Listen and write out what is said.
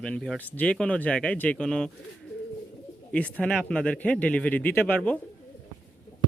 Viewers, যে কোনো জায়গায় যে কোনো স্থানে আপনাদেরকে ডেলিভারি দিতে পারবো।